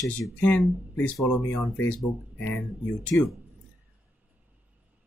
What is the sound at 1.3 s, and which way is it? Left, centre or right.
Speech, left.